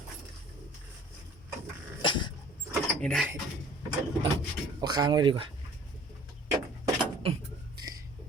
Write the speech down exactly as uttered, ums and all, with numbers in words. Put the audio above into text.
ไม่ได้ เอาเอาค้างไว้ดีกว่า